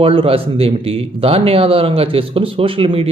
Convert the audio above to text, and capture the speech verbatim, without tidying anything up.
వాళ్ళు రాసిందేమిటి, దాన్ని ఆధారంగా చేసుకుని సోషల్ మీడియా.